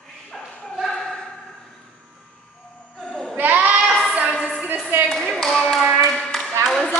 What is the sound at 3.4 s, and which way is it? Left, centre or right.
Child singing, right.